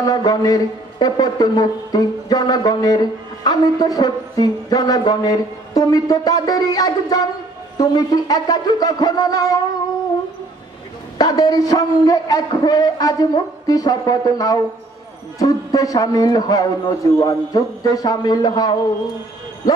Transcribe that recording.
জনগণের এপথে মুক্তি জনগণের, আমি তো সত্যি জনগণের, তুমি তো তাদেরই একজন, তুমি কি একাকী কখনো নাও? তাদের সঙ্গে এক হয়ে আজ মুক্তি শপথ নাও, যুদ্ধে সামিল হও নজুয়ান, যুদ্ধে সামিল হও।